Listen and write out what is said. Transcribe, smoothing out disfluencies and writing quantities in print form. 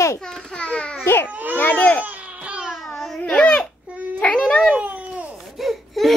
Here, now do it. Do it. Turn it on.